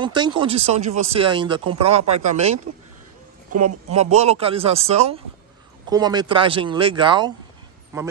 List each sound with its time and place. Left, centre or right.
0.0 s speech: centre